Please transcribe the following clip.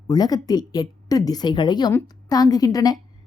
உலகத்தில் 8 திசைகளையும் தாங்குகின்றன.